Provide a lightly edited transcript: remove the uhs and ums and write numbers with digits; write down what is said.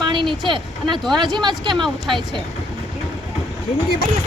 પાણીની છે અને આ ધોરાજીમાં જ કેમ આવું થાય છે? જિંદગી.